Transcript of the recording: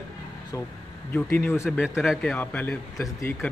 सो झूठी न्यूज़ से बेहतर है कि आप पहले तस्दीक कर।